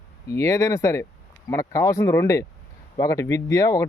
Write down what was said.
ఏదైనా సరే మనకు కావాల్సింది రెండే, ఒకటి విద్య, ఒకటి.